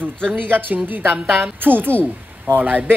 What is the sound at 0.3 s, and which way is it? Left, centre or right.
Speech, right.